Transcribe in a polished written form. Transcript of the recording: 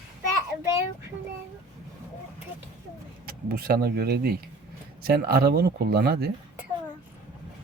Benim kulağım takayım. Bu sana göre değil. Sen arabanı kullan hadi. Tamam.